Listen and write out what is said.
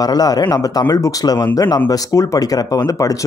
வரலாறு நம்ம தமிழ் புக்ஸில் வந்து நம்ம ஸ்கூல் படிக்கிறப்ப வந்து படிச்சு.